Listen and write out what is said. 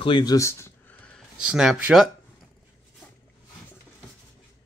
Just snap shut.